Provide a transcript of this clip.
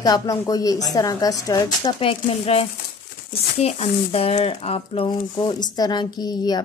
आप लोगों को ये इस तरह का स्टड्स का पैक मिल रहा है। इसके अंदर आप लोगों को इस तरह की ये।